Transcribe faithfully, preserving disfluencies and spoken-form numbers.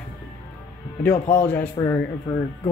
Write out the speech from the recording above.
I do apologize for, for going.